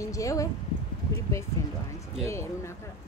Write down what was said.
Njyewe kuri boyfriend wanjye runaka.